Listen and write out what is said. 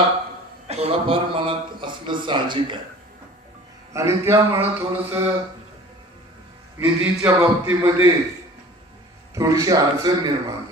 थोडाफार मनात असणं साहजिक आहे आणि त्यामुळं थोडस निधीच्या बाबतीमध्ये थोडीशी अडचण निर्माण झाली.